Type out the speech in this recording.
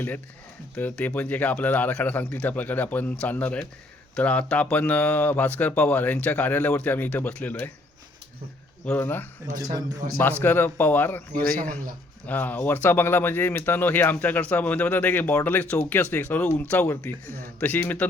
आहेत. तर ते पण जे काय आपल्याला आराखडा सांगतील त्या प्रकारे आपण चालणार आहे. तर आता आपण भास्कर पवार यांच्या कार्यालयावरती आम्ही इथे बसलेलो आहे, बरोबर ना? भास्कर पवार. हां, वरचा बंगला म्हणजे मित्रांनो, हे आमच्याकडचा म्हणजे म्हणतात एक बॉर्डरला एक चौकी असते, एक सर्व उंचावरती, तशी मित्रांनो.